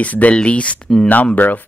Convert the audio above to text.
Is the least number of